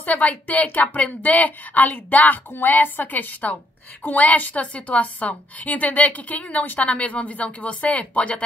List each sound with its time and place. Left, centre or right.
0.0 s speech: left